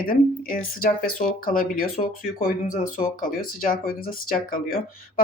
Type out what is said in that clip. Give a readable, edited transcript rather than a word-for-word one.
Sıcak ve soğuk kalabiliyor. Soğuk suyu koyduğunuzda da soğuk kalıyor. Sıcak koyduğunuzda sıcak kalıyor.